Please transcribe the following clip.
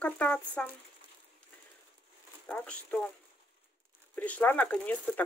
Кататься. Так что пришла наконец-то.